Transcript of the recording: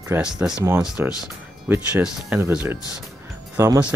Dressed as monsters, witches, and wizards. Thomas.